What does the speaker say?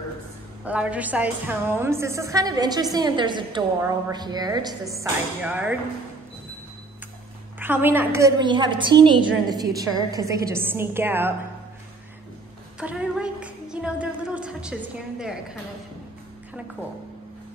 Larger sized homes. This is kind of interesting that there's a door over here to the side yard. Probably not good when you have a teenager in the future because they could just sneak out. But I like, you know, their little touches here and there, kind of cool.